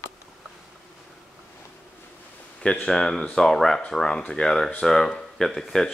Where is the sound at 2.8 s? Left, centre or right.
Centre.